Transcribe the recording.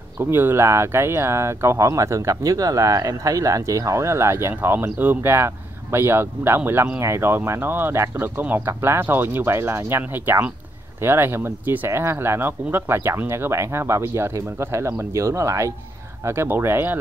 Cũng như là cái câu hỏi mà thường gặp nhất là em thấy là anh chị hỏi là vạn thọ mình ươm ra bây giờ cũng đã 15 ngày rồi mà nó đạt được có một cặp lá thôi, như vậy là nhanh hay chậm? Thì ở đây thì mình chia sẻ ha, là nó cũng rất là chậm nha các bạn ha. Và bây giờ thì mình có thể là mình giữ nó lại cái bộ rễ.